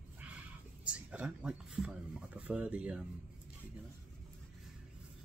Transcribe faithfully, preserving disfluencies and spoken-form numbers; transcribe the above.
See, I don't like foam. I prefer the, um, you know.